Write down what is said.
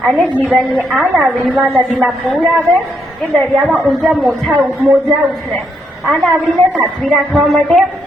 અને જીવનની આ નાવડીમાં નદીમાં પૂર આવે કે દરિયામાં ઊંચા મોજા ઉછળે, આ નાવડીને સાચવી રાખવા માટે.